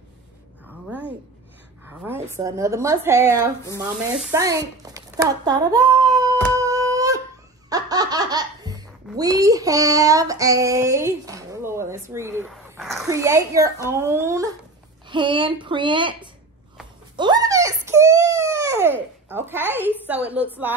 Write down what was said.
All right. All right, so another must-have for Mama and Stank. Da, da, da, da. We have a, oh Lord, let's read it. Create your own handprint ornaments kit. Okay, so it looks like.